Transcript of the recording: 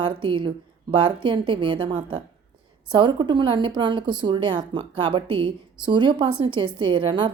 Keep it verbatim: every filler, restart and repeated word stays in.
భారతీయులు. భారతి అంటే వేదమాత. సౌర కుటుంబంలో అన్ని ప్రాణులకు సూర్యుడే ఆత్మ. కాబట్టి సూర్యోపాసన చేస్తే రణ.